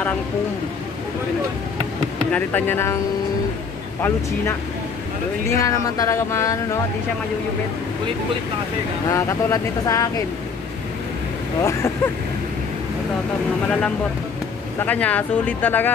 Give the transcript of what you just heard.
Parang foam. Pinalitan niya ng Paluchina. So, hindi nga naman talaga maano, no, hindi siya mayuyupit. Kulit-kulit na kasi. Katulad nito sa akin. Oh. Ito, mga malalambot. Sa kanya, sulit talaga.